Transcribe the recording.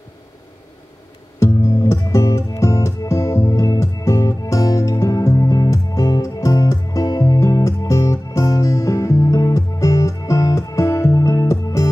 (no speech)